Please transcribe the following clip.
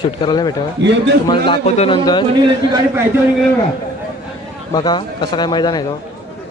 Shoot करायला भेटेल, तुम्हाला दाखवतो नंतर. पनीर यांची गाडी पाहिजे निघाली बघा. बघा कसं काय मैदान आहे तो.